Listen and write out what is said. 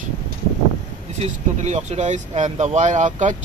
This is totally oxidized and the wire are cut.